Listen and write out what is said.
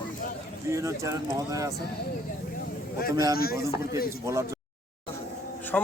Union chairman মহোদয় আছেন। প্রথমে আমি ভজনপুরকে কিছু বলার।